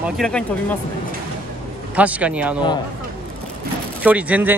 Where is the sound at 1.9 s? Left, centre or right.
Centre.